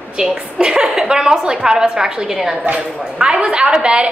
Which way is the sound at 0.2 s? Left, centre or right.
Centre.